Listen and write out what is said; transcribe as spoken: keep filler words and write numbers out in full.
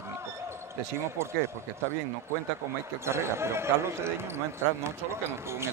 Decimos por qué, porque está bien, no cuenta con Michael Carrera, pero Carlos Cedeño no ha entrado, no solo que no estuvo en el